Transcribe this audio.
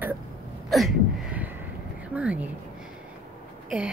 Come on, you.